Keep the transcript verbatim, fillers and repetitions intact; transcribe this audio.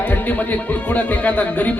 थंडीमध्ये कुडकुडत एखादा गरीब.